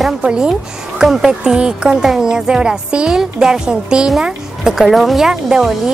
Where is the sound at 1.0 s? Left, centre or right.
Centre.